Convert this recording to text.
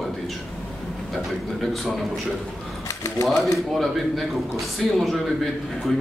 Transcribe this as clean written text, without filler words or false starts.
Tiče. Dakle, rekao sam vam na početku, u vladi mora biti neko ko silno želi biti i ko ima